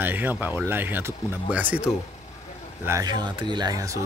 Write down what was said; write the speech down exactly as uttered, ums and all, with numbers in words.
Lajan, pawòl lajan, tout moun ap brase tou. Lajan antre, lajan soti.